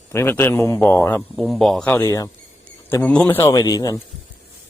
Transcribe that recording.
นี่มันเป็นมุมบ่อครับ มุมบ่อเข้าดีครับ แต่มุมนู้นไม่เข้าไม่ดีเหมือนกัน